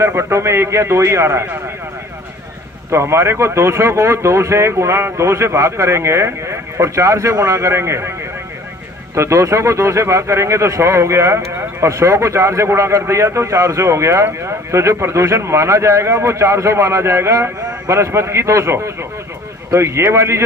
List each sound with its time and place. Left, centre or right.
0.0 s speech: right
2.9 s speech: right
9.1 s speech: right